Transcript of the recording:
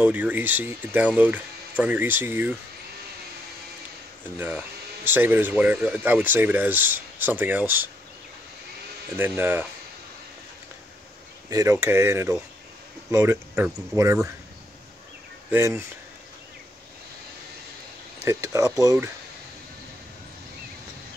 Download from your ECU and save it as whatever. I would save it as something else, and then hit OK, and it'll load it or whatever. Then hit upload.